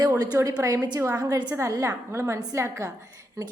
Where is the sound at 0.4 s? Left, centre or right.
Right.